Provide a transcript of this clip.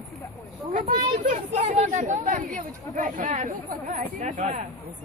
Улыбайтесь все. Там девочка. Да.